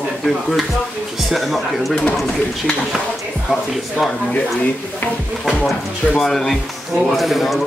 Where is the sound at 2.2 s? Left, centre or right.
Centre.